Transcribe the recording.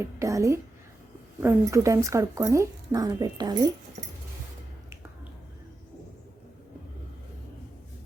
పెట్టాలి. 2 టైమ్స్ కడుక్కొని నానబెట్టాలి.